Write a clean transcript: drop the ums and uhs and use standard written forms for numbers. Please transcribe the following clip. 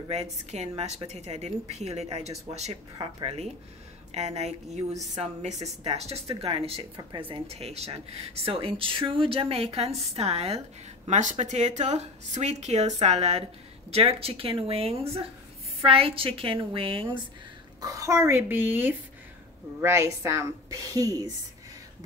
Red skin mashed potato, I didn't peel it, I just wash it properly. And I used some Mrs. Dash just to garnish it for presentation. So in true Jamaican style, mashed potato, sweet kale salad, jerk chicken wings, fried chicken wings, curry beef, rice and peas.